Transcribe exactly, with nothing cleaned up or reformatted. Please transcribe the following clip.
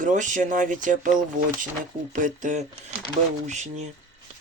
Гроші навіть Apple Watch не купити беушні.